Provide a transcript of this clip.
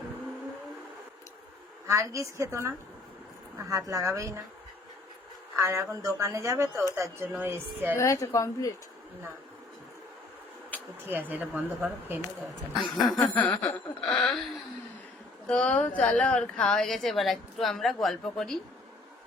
হারগিস খেত না, হাত লাগাবেই না। আর এখন দোকানে যাবে তো, তার জন্য এসছে আর কি। হয়েছে কমপ্লিট? না, ঠিক আছে, এটা বন্ধ করো, খেয়ে নেবে। তো চলো, ওর খাওয়া হয়ে গেছে, এবার একটু আমরা গল্প করি।